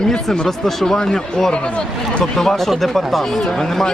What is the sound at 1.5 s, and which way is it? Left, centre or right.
Speech, left.